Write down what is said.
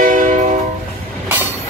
(no speech)